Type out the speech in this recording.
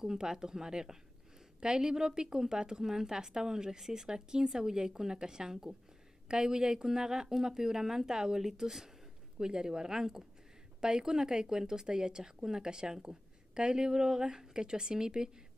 Kumpa Atuqmariqa. Kay libropi Kumpa Atuqmanta astawan riqsisqa kinsa willaykuna kashanku. Kay willaykunaqa Uma Piuramanta abuelitos willariwarqanku. Paykuna kay cuentosta yachaqkuna kashanku. Kay libroqa quechua simipi.